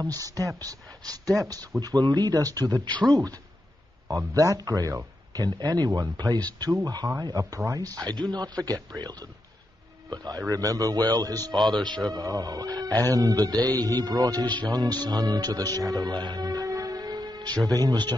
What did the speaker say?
Steps, steps which will lead us to the truth. On that Grail, can anyone place too high a price? I do not forget, Brailton, but I remember well his father Cheval, and the day he brought his young son to the Shadowland. Chervain was just